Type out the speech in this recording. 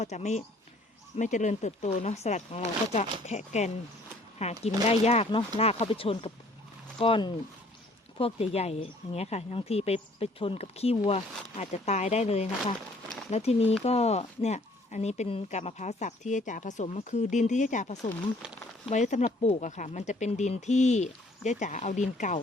จะไม่เจริญเติบโตเนาะสลัดของเราก็จะแคะแกนหากินได้ยากเนาะลากเข้าไปชนกับ ก้อน พวกใหญ่ๆอย่างเงี้ยค่ะบางทีไปชนกับขี้วัวอาจจะตายได้เลยนะคะ แล้วทีนี้ก็เนี่ยอันนี้เป็นกาบมะพร้าวสับที่ยายจ๋าผสมคือดินที่ยายจ๋าผสม ไว้สำหรับปลูกอะค่ะ มันจะเป็นดินที่ยายจ๋าเอาดินเก่า